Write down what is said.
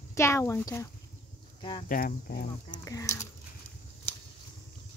Chao hoàng chao. Cam. Cam. Cam. Cam.